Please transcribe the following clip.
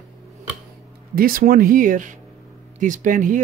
This one here, this pen here.